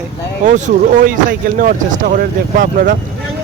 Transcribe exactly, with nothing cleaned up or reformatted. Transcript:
ও সুর ওই সাইকেল নেওয়ার চেষ্টা করে, দেখবা আপনারা।